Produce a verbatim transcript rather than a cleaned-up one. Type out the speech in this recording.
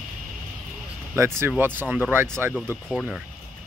Let's see what's on the right side of the corner.